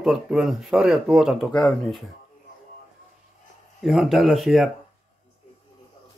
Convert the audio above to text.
Torttujen sarjatuotanto käynnissä. Ihan tällaisia.